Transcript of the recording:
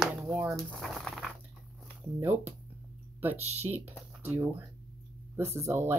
And warm. Nope. But sheep do. This is a